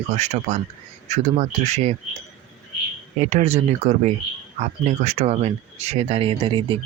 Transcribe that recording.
কষ্ট পান, শুধুমাত্র সে এটার জন্যই করবে, আপনি কষ্ট পাবেন, সে দাঁড়িয়ে দাঁড়িয়ে দেখবে।